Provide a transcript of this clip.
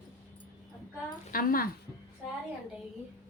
అక్క. అమ్మా. శారీ అంటే.